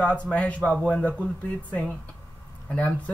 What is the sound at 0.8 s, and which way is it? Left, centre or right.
Speech, centre.